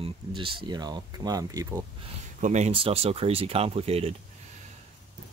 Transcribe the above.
Just, you know, come on, people. Quit making stuff so crazy complicated.